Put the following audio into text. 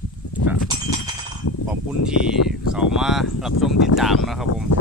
ก็ขอบคุณที่เข้ามารับชมติดตามนะครับผม